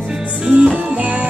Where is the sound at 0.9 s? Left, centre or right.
Right.